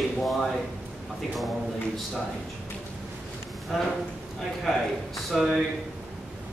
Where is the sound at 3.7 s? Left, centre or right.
Centre.